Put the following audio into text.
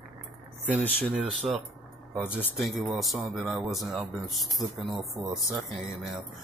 Finishing this up, I was just thinking about something that I've been slipping on for a second here now.